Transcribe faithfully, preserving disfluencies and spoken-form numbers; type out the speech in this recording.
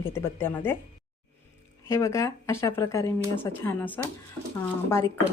घेते बत्त्यामध्ये. हे बघा, अशा प्रकारे मी असं छान असं बारीक करून.